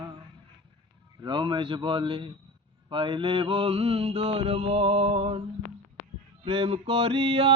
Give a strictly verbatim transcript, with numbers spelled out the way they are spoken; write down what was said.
রমেশ বলে পাইলে বন্ধুর মন, প্রেম করিয়া।